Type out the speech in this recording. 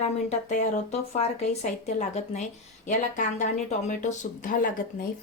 मिनिटात तयार होतो. फार काही साहित्य लागत नाही. याला कांदा आणि टोमॅटो सुद्धा लागत नाही.